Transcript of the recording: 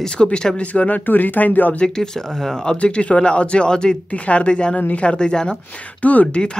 Scope establish गर्न, to refine the objectives, अब्जेक्टिभ्सहरूलाई अझै अझै तिखार्दै जान, निखार्दै जान, टु।